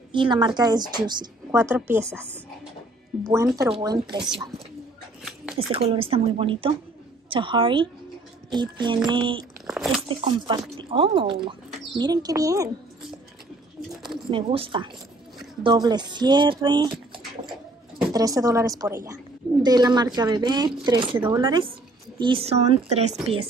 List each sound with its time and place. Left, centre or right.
0.1 s a woman's voice: centre
3.3 s a woman's voice: centre
4.3 s speech: centre
5.2 s a sound: centre
5.7 s a woman's voice: centre
9.7 s biting: centre
10.0 s a woman's voice: centre
14.1 s a woman's voice: centre
18.1 s a woman's voice: centre